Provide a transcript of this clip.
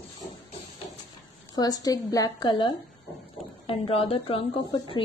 First take black color and draw the trunk of a tree.